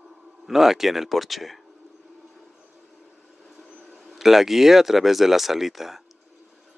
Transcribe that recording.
No aquí en el porche. La guié a través de la salita.